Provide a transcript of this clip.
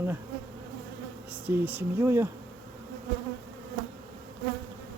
З цією сім'єю.